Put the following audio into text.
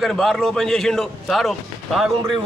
కానీ బార్లు ఓపెన్ చేసిండు సారు. తాగుండ్రి.